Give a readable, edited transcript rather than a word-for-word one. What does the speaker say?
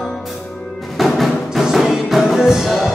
To sweet Melissa.